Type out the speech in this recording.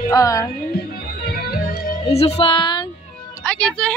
Zufang. A kei chu.